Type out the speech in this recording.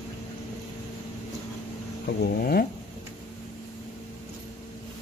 하고.